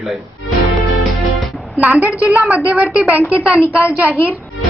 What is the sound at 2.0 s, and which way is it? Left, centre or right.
A woman's voice, right.